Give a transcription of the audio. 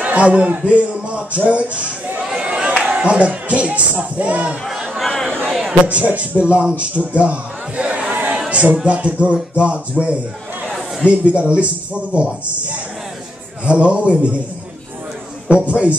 I will build my church on the gates of hell. The church belongs to God. So we got to go it God's way. Mean we got to listen for the voice. Hello in here. Oh, praise.